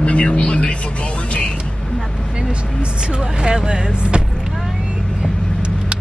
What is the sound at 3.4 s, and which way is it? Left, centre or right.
Speech, right.